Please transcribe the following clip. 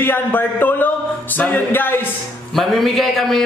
Gian Bartolo. So yun guys, Mamimigay kami.